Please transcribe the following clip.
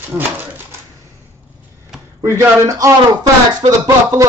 All right. We've got an auto fax for the Buffalo